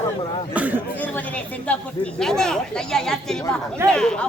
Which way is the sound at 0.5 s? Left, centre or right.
Centre.